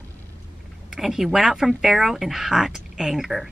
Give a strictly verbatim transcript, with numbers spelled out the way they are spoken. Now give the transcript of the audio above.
And he went out from Pharaoh in hot anger.